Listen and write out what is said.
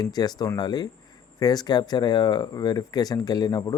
Link చేస్తూ ఉండాలి. Face capture వెరిఫికేషన్కి వెళ్ళినప్పుడు.